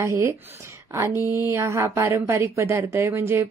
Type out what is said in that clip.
आहे आणि हा पारंपरिक पदार्थ आहे, म्हणजे.